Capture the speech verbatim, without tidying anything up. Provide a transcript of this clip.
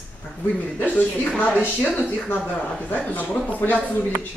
Как вымереть, да? То есть их надо исчезнуть, их надо обязательно, наоборот, популяцию увеличивать.